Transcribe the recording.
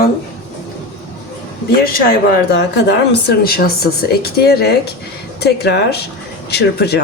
Bir çay bardağı kadar mısır nişastası ekleyerek tekrar çırpacağım.